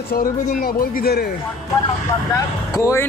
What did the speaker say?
100 रुपये दूंगा, बोल किधर है? कोई।